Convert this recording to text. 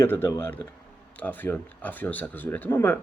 Da vardır afyon sakızı üretimi ama.